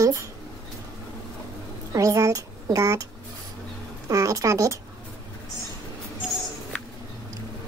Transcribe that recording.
Result dot extra bit.